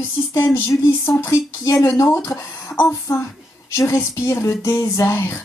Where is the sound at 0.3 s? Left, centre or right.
Left.